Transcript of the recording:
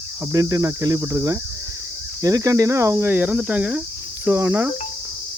அப்படின்ட்டு நான் கேள்விப்பட்டிருக்கிறேன். எதுக்காண்டினா அவங்க இறந்துட்டாங்க. ஸோ ஆனால்.